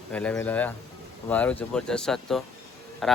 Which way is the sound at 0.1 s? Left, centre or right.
Centre.